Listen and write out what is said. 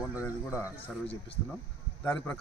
అనేది కూడా సర్వే చేపిస్తున్నాం. దాని ప్రకారం.